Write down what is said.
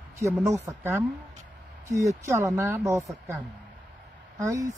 ជាមនុស្សកម្ម ជាចលនាដ៏សកម្មហើយ។